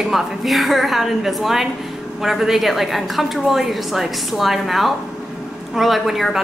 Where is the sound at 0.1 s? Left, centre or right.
Centre.